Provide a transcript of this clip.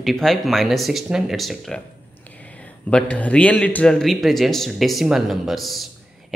55 minus 69, etc. But real literal represents decimal numbers.